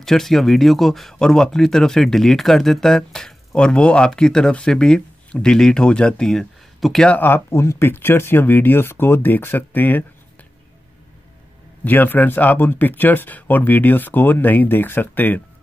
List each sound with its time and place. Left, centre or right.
0.0 s speech: centre
7.1 s speech: left
11.8 s speech: left